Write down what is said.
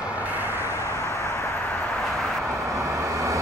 (no speech)